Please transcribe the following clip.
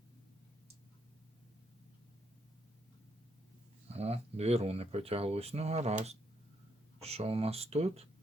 О, дві руни потяглось. Ну, гаразд. Що у нас тут?